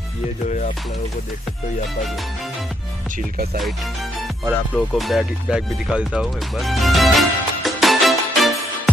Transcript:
ये जो है आप लोगों को देख सकते हो यहाँ पर झील का साइड, और आप लोगों को बैग भी दिखा देता हूँ एक बार।